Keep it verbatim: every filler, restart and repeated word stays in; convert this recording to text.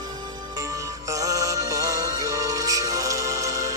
Up all your shine.